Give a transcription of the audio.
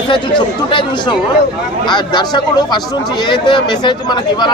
Message చెప్తుంటే చూసినాము. ఆ దర్శకుడు ఫస్ట్ నుంచి ఏదైతే మెసేజ్ మనకి ఇవ్వాల.